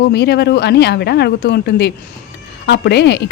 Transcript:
మీరెవరు అని ఆవిడ అడుగుతూ ఉంటుంది. అప్పుడే.